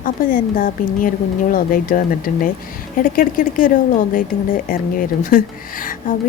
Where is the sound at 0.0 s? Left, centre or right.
Left.